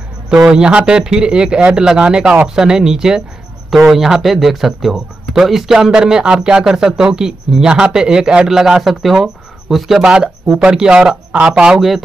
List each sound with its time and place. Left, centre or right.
0.3 s speech: centre
10.0 s speech: centre